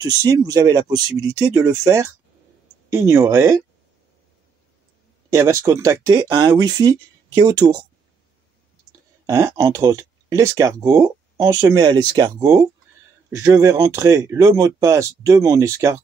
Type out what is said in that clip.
SIM, vous avez la possibilité de le faire ignorer et elle va se contacter à un Wi-Fi qui est autour. Hein, entre autres, l'escargot. On se met à l'escargot. Je vais rentrer le mot de passe de mon escargot.